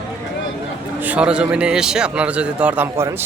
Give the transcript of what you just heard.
সরজমিনে এসে আপনারা যদি দরদাম করেন।